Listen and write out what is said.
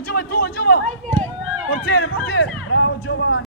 Giovanni, tu, Giovanni! Portiere, portiere! Bravo Giovanni!